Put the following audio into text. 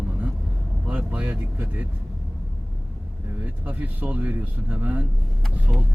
Baya dikkat et. Evet, hafif sol veriyorsun hemen. Sol.